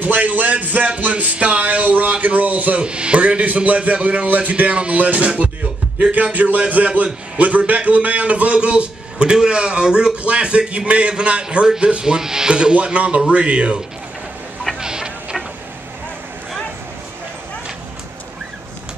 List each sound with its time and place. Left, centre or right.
0.0 s speech: right
2.8 s speech: right
6.3 s a man's voice: right
11.6 s a man's voice: centre
14.8 s music: centre